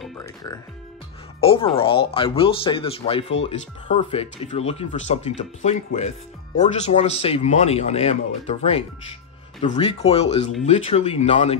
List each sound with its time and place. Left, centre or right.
0.0 s music: centre
1.4 s speech: centre